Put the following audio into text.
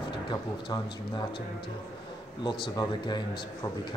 A couple of times from that, and lots of other games probably.